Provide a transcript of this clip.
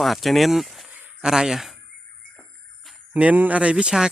อาจจะเน้น อะไรอะ เน้นอะไรวิชา